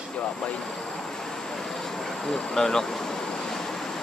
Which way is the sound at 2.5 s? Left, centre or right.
Centre.